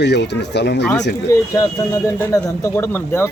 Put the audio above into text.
అవుతున్న స్థలం ఎన్ని సెంట్లు? ఆక్యుపై చేస్తున్నది ఏంటంటే అదంతా కూడా మన.